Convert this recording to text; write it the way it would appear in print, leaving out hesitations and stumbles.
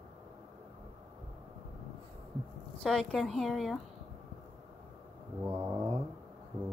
So I can hear you. Walk.